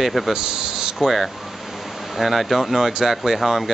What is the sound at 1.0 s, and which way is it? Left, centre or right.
Speech, centre.